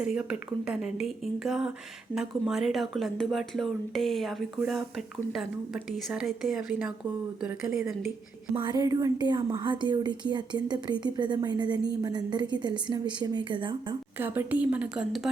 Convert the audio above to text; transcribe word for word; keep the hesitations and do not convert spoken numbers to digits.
సరిగా పెట్టుకుంటానండి. ఇంకా నాకు మారేడాకులు అందుబాటులో ఉంటే అవి కూడా పెట్టుకుంటాను. బట్ ఈసారి అయితే అవి నాకు దొరకలేదండి. మారేడు అంటే ఆ మహాదేవుడికి అత్యంత ప్రీతిప్రదమైనదని మనందరికీ తెలిసిన విషయమే కదా. కాబట్టి మనకు అందుబాటు.